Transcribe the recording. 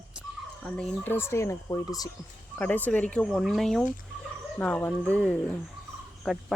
அந்த இன்ட்ரெஸ்ட்டே எனக்கு போயிடுச்சு. கடைசி வரைக்கும் ஒன்றையும் நான் வந்து கட்.